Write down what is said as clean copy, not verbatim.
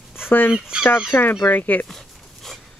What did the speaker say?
Slim, stop trying to break it.